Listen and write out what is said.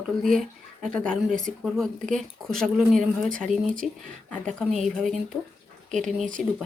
পটল দিয়ে একটা দারুণ রেসিপি করবো। একদিকে খোসাগুলো আমি এরমভাবে ছাড়িয়ে নিয়েছি, আর দেখো আমি এইভাবে কিন্তু কেটে নিয়েছি দুপাশ।